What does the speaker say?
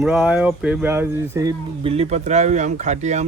આવ્યો, બિલ્લીપત્ર આવ્યું, આમ ખાટી આમ.